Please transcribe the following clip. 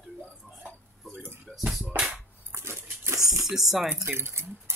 Do that. I've probably got the best society. Society was that?